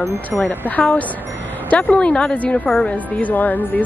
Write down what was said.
to light up the house. Definitely not as uniform as these ones. These